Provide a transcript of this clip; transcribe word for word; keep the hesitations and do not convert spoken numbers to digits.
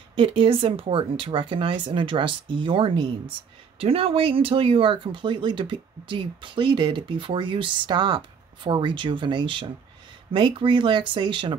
It is important to recognize and address your needs. Do not wait until you are completely de- depleted before you stop for rejuvenation. Make relaxation a